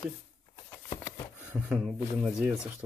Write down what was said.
Ну, будем надеяться, что